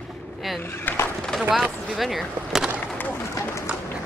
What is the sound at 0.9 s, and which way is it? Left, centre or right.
Speech, left.